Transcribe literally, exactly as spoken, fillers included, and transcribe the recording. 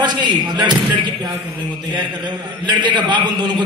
पहुंच गई। लड़की लड़की प्यार कर रहे होते हैं, प्यार कर रहे होते हैं। लड़के का बाप उन दोनों को।